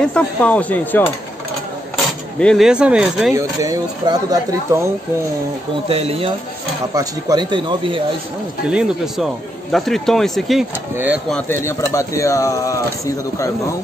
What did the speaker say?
40 pau, gente, ó. Beleza mesmo, hein? E eu tenho os pratos da Triton com telinha a partir de R$ 49. Olha, que lindo, pessoal. Da Triton esse aqui? É, com a telinha pra bater a cinza do carvão.